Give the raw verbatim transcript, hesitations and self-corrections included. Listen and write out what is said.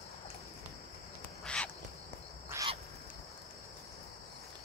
(no speech)